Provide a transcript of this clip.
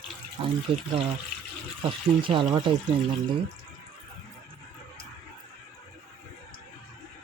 ఆయనకి ఇంకా ఫస్ట్ నుంచి అలవాటు అయిపోయిందండి.